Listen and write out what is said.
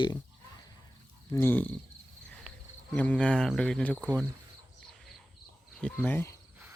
นี่ งามๆ เลยนะทุกคน เห็นไหม